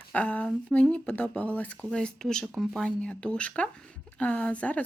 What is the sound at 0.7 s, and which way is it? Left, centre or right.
Speech, left.